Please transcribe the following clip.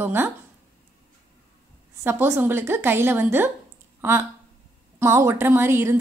Suppose உங்களுக்கு கையில் வந்து மாவு ஒட்டுற மாதிரி இருந்து.